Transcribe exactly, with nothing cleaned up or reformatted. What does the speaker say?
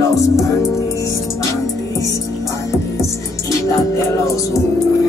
Los panties, panties, panties. Quítate los.